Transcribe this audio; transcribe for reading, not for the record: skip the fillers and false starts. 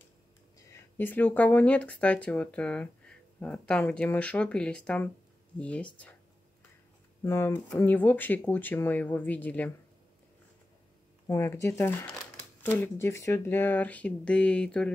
Если у кого нет, кстати, вот там, где мы шопились, там есть. Но не в общей куче мы его видели. Ой, а где-то то ли где все для орхидеи, то ли